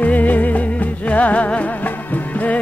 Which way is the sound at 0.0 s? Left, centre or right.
Left.